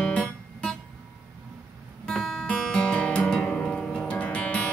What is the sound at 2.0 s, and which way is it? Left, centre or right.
Music, centre.